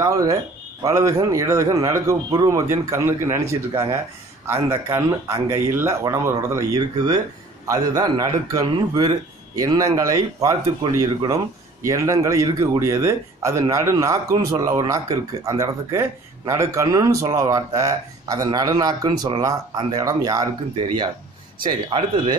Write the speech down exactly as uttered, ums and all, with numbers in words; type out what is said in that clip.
அதாவது வலது கண் இடது கண் நடுக்கு புருவ மத்தியன் கண்ணுக்கு நினச்சிட்டு இருக்காங்க. அந்த கண் அங்கே இல்லை, உடம்பு ஒரு இடத்துல இருக்குது. அதுதான் நடுக்கண்ணுன்னு பேர். எண்ணங்களை பார்த்து கொண்டு இருக்கணும், எண்ணங்களை இருக்கக்கூடியது. அது நடு நாக்குன்னு சொல்லலாம். ஒரு நாக்கு இருக்குது, அந்த இடத்துக்கு நடுக்கண்ணுன்னு சொல்லலாம் ஒரு வார்த்தை, அதை நடுநாக்குன்னு சொல்லலாம். அந்த இடம் யாருக்கும் தெரியாது. சரி, அடுத்தது.